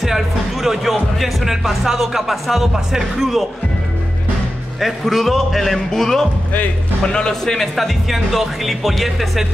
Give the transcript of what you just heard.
Sea el futuro, yo pienso en el pasado que ha pasado para ser crudo. ¿Es crudo el embudo? Ey, pues no lo sé, me está diciendo gilipolleces.